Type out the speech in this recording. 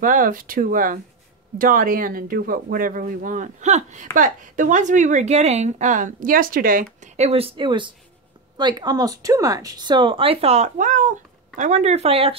Above to dot in and do whatever we want. Huh. But the ones we were getting yesterday, it was like almost too much. So I thought, well, I wonder if I